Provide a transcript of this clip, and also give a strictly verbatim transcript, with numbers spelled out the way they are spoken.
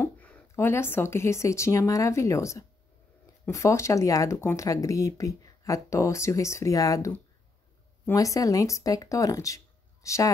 Olha só que receitinha maravilhosa. Um forte aliado contra a gripe, a tosse, o resfriado. Um excelente expectorante. Chá.